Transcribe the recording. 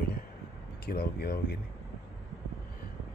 Kilau-kilau gini.